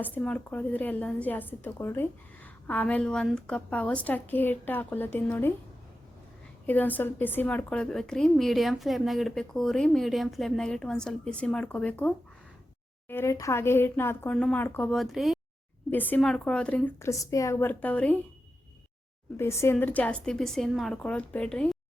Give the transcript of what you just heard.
ಜಾಸ್ತಿ ಮಾಡ್ಕೊಳ್ಳೋದಿದ್ರೆ ಎಲ್ಲನೂ ಜಾಸ್ತಿ ತೊಗೊಳ್ರಿ. ಆಮೇಲೆ 1 ಕಪ್ ಆಗೋಷ್ಟು ಅಕ್ಕಿ ಹಿಟ್ಟು ಹಾಕೊಲತ್ತೀನಿ ನೋಡಿ. ಇದೊಂದು ಸ್ವಲ್ಪ ಬಿಸಿ ಮಾಡ್ಕೊಳ್ಬೇಕು ರೀ. ಮೀಡಿಯಮ್ ಫ್ಲೇಮ್ನಾಗ ಇಡಬೇಕು ರೀ. ಮೀಡಿಯಮ್ ಫ್ಲೇಮ್ನಾಗ ಇಟ್ಟು ಒಂದು ಸ್ವಲ್ಪ ಬಿಸಿ ಮಾಡ್ಕೋಬೇಕು. ಡೈರೆಕ್ಟ್ ಹಾಗೆ ಹಿಟ್ಟು ನಾದ್ಕೊಂಡು ಮಾಡ್ಕೊಬೋದು ರೀ. ಬಿಸಿ ಮಾಡ್ಕೊಳ್ಳೋದ್ರಿಂದ ಕ್ರಿಸ್ಪಿಯಾಗಿ ಬರ್ತಾವೆ ರೀ. ಬಿಸಿ ಅಂದ್ರೆ ಜಾಸ್ತಿ ಬಿಸಿ ಏನು ಮಾಡ್ಕೊಳ್ಳೋದು ಬೇಡ್ರಿ.